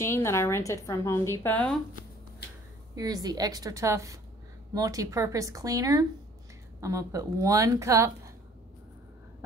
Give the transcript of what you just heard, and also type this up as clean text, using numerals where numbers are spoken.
That I rented from Home Depot. Here's the XtraTuff multi-purpose cleaner. I'm gonna put 1 cup.